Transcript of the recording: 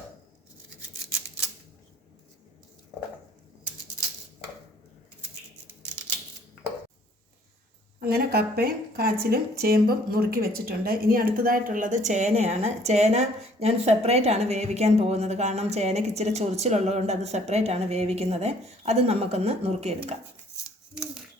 അങ്ങനെ കപ്പയും കാച്ചിലും ചേമ്പും നുറുക്കി വെച്ചിട്ടുണ്ട്. ഇനി അടുത്തതായിട്ടുള്ളത് ചേനയാണ്. ചേന ഞാൻ സെപ്പറേറ്റാണ് വേവിക്കാൻ പോകുന്നത്. കാരണം ചേനയ്ക്ക് ഇച്ചിരി ചൊറിച്ചിലുള്ളതുകൊണ്ട് അത് സെപ്പറേറ്റാണ് വേവിക്കുന്നത്. അത് നമുക്കൊന്ന് നുറുക്കിയെടുക്കാം.